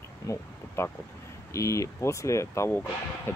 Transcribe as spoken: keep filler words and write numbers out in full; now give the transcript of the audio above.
Ну, вот так вот. И после того, как